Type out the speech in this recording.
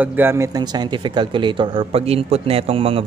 Paggamit ng scientific calculator or pag-input netong mga